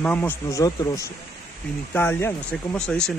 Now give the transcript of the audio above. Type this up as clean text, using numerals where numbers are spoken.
Llamamos nosotros en Italia, no sé cómo se dice en